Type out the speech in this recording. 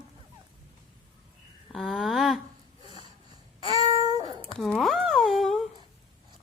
Ah. Ah.